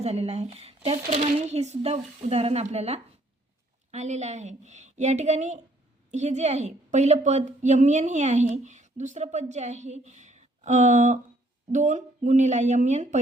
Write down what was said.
झालेला आहे. त्याचप्रमाणे हे सुद्धा उदाहरण आपल्याला आलेलं आहे. या ठिकाणी हे जे आहे पहिलं पद MN हे आहे, दुसरं पद जे आहे 2 गुणिला MN.